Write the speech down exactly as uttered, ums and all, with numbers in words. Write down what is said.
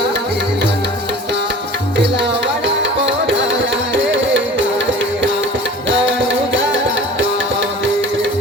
ચેલાવાડા પધાર્યા રે. હારે હા, રણુજા.